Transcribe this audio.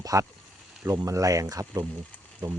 พัด ลมมันแรงครับลม